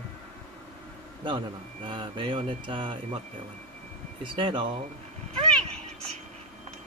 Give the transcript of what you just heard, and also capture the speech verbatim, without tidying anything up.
No, no, no. The Bayonetta emote, that one. Is that all? Bring it!